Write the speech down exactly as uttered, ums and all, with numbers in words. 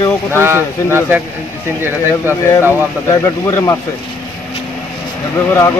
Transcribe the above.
Driver ডুবরে মারছে। এর ব্যাপারে আগে।